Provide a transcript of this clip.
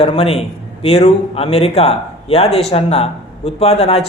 Germany, पेरू, America या देशांना उत्पादनाची.